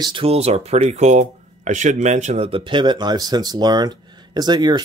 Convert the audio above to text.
These tools are pretty cool. I should mention that the pivot, and I've since learned, is that you're